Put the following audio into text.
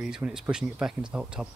When it's pushing it back into the hot tub.